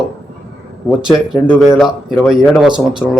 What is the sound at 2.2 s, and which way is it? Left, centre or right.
Speech, centre.